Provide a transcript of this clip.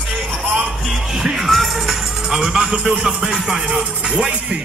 A-R-P-G. Oh, we're about to feel some bass line, you know. Weighty.